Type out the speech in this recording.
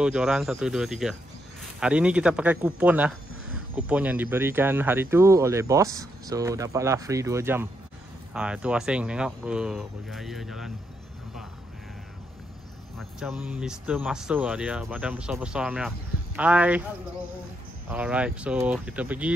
Joran 1, 2, 3. Hari ini kita pakai kupon lah. Kupon yang diberikan hari tu oleh bos. So dapatlah free 2 jam. Ha, itu asing tengok. Oh, bergaya jalan. Nampak? Ha, macam Mr. Muscle lah dia. Badan besar-besar punya. Hi. Hello. Alright, so kita pergi.